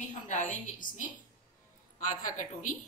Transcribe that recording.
हम डालेंगे इसमें आधा कटोरी।